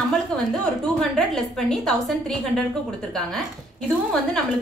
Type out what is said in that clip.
நம்மளுக்கு வந்து ஒரு 200 லெஸ் பண்ணி 1300க்கு கொடுத்துருக்காங்க. இதுவும் வந்து நம்மளுக்கு.